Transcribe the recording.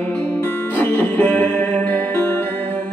길에.